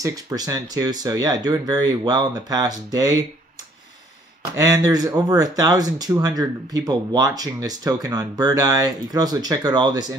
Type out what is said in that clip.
6% too. So yeah, doing very well in the past day. And there's over 1,200 people watching this token on Birdeye. You could also check out all this